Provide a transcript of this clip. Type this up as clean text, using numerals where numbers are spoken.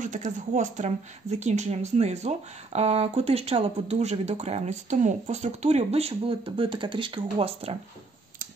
Таке з гострим закінченням знизу, кути щелепи дуже відокремлюються, тому по структурі обличчя буде таке трішки гостре.